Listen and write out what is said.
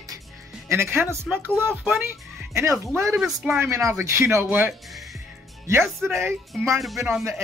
And it kind of smelled a little funny, and it was a little bit slimy, and I was like, you know what? Yesterday might have been on the